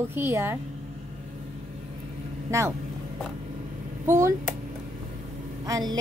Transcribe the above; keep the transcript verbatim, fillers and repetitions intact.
Here. Now pull and